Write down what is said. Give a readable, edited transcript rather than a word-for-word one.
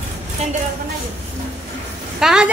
कहाँ?